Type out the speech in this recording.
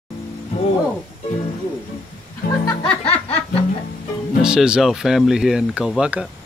This is our family here in Kauvaka.